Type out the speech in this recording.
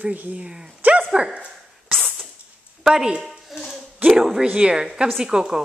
Over here. Jaspurr! Psst! Buddy! Get over here. Come see Coco.